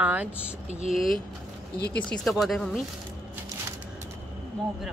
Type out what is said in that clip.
आज ये किस चीज़ का पौधा है मम्मी? मोगरा।